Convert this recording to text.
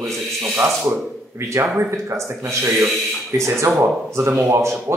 Захисну каску, відтягує підкасник на шию. Після цього, затамувавши.